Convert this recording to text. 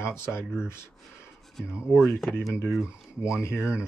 Outside grooves, you know, or you could even do one here and a